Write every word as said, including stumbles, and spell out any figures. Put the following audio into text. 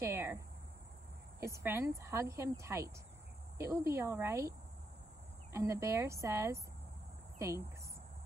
Share. His friends hug him tight. It will be all right. And the bear says, thanks.